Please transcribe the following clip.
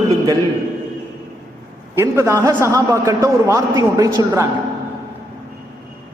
கொள்ளுங்கள் என்பதாக சஹாபாக்கள்கிட்ட ஒரு வார்த்தை ஒன்றை சொல்றாங்க.